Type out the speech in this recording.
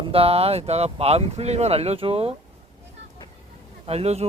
간다. 이따가 마음 풀리면 알려줘. 알려줘.